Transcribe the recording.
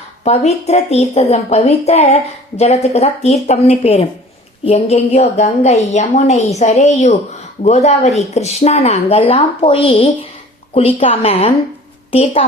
பவித்ர தீர்த்தம், பவித்ர ஜலத்துக்கு தான் தீர்த்தம்னு பேரு. எங்கெங்கேயோ கங்கை, யமுனை, சரேயு, கோதாவரி, கிருஷ்ணான்னு அங்கெல்லாம் போய் குளிக்காம தீர்த்தம்.